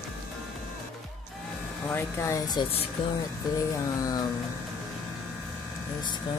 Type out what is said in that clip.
Alright guys, it's currently